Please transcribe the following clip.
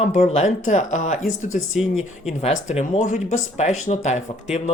Cumberland, інституційні інвестори можуть безпечно та ефективно.